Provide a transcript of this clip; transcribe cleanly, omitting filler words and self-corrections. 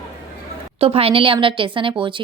তো ফাইনালি আমরা স্টেশনে পৌঁছে।